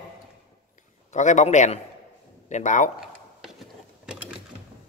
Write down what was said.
Có cái bóng đèn, đèn báo.